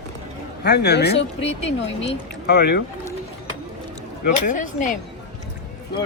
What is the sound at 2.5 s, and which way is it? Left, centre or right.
Speech, left.